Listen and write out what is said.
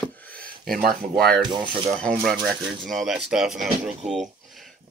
And Mark McGwire going for the home run records and all that stuff, and that was real cool.